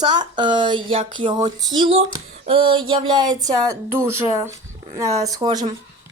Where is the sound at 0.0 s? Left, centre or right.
Centre.